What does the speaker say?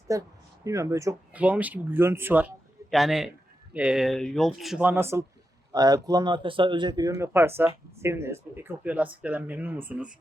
Bilmiyorum, böyle çok kullanılmış gibi bir görüntüsü var. Yani yol tutuşu falan nasıl, kullanan arkadaşlar özellikle yorum yaparsa seviniriz. Bu Ecopia lastiklerden memnun musunuz?